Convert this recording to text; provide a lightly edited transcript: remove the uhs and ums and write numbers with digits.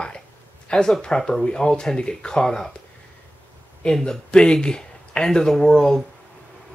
As a prepper, we all tend to get caught up in the big end of the world.